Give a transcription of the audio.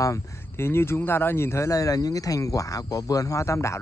Thì như chúng ta đã nhìn thấy đây là những cái thành quả của vườn hoa Tam Đảo.